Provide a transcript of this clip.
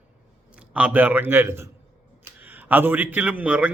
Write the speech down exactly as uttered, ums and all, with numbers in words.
അതിറങ്ങരുത്, അതൊരിക്കലും ഇറങ്ങ.